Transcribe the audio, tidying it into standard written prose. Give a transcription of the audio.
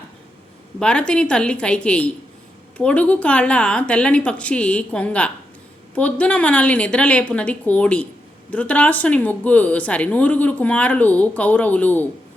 భరతుని తల్లి కైకేయి. పొడుగు కాళ్ళ తెల్లని పక్షి కొంగ. పొద్దున మనల్ని నిద్రలేపునది కోడి. ధృతరాష్ట్రుని నూరుగురు కుమారులు కౌరవులు.